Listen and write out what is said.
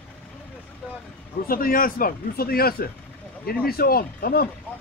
Ruhsatın yarısı bak. Ruhsatın yarısı. 20 ise 10. Tamam.